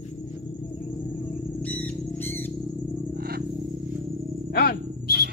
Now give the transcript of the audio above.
Yon.